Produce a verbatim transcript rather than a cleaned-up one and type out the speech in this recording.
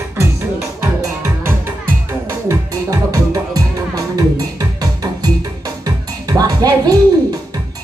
Asik alah. Untuk bengkok etan lapangan lho. Aji. Mbak Devi.